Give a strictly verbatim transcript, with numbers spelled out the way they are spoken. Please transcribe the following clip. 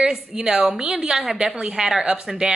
You know, me and Dion have definitely had our ups and downs.